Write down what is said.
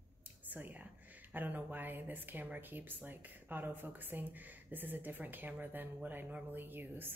So yeah, I don't know why this camera keeps like auto-focusing. This is a different camera than what I normally use.